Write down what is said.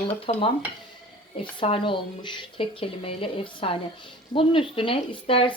Anlatamam. Efsane olmuş. Tek kelimeyle efsane. Bunun üstüne ister.